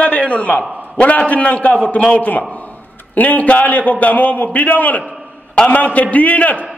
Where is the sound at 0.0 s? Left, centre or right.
Left.